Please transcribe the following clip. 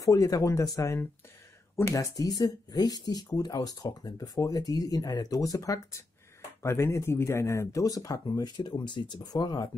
Folie darunter sein und lasst diese richtig gut austrocknen, bevor ihr die in eine Dose packt. Weil wenn ihr die wieder in eine Dose packen möchtet, um sie zu bevorraten,